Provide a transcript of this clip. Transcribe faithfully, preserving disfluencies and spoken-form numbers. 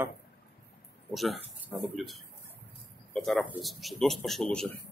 Уже надо будет поторапливаться, потому что дождь пошел уже.